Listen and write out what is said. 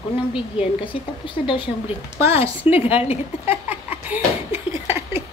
Ko nang bigyan kasi tapos na daw siyang breakfast. Nagalit. Nagalit.